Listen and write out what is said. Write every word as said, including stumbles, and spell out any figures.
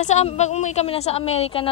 Nasa, pag umuwi kami, nasa Amerika na.